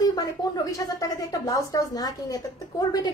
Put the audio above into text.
মানে 15-20 হাজার টাকা দিয়ে একটা ব্লাউজ টাউজ না কিনে, করবে।